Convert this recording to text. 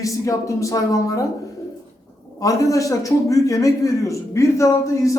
Reislik yaptığımız hayvanlara. Arkadaşlar çok büyük emek veriyoruz. Bir tarafta insan